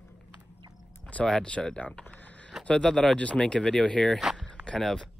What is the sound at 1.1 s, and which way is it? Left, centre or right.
Speech, left.